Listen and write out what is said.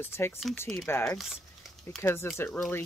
Take some tea bags, because as it really